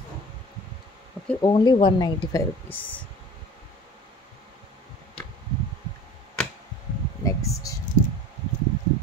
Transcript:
Okay, only 195 rupees. Next.